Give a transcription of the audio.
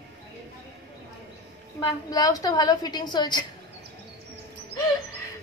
বাহ, ব্লাউজটা ভালো ফিটিংস হয়েছে।